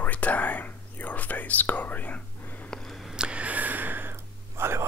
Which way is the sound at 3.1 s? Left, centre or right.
Centre.